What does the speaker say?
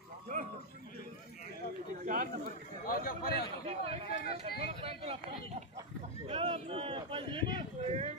4 نمبر۔